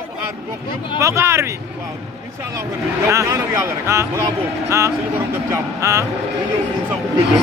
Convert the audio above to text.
Aar bi bokk yëpp. Bokk aar bi. Waaw, incha Allah rabbi. Yow ñaanal Yàlla rek. Balaa boobu. Suñu borom def jàmm. Ñu ñëw ñun samp béjjën.